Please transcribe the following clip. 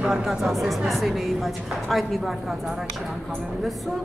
Վարկած ասես լսել էի, բայց այդ մի վարկած առաջի անգամ եմ լսում։